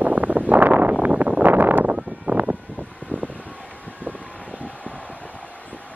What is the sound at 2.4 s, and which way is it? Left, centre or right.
Vehicle, right.